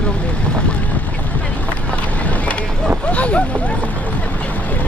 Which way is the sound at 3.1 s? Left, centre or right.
Left.